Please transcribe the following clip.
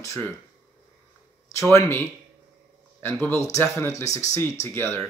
True. Join me, and we will definitely succeed together.